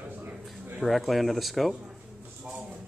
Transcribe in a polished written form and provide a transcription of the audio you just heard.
Directly under the scope.